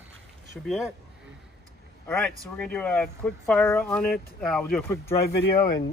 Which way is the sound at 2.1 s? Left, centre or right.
Centre.